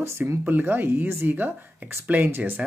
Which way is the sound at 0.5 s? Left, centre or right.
Right.